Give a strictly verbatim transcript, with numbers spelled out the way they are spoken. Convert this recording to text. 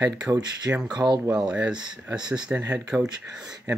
Head coach Jim Caldwell as assistant head coach, and